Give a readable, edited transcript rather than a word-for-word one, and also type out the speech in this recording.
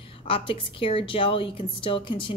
Optixcare gel, you can still continue.